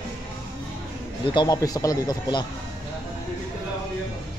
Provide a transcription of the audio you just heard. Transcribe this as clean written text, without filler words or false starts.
Dito ako mapista pala dito sa pula.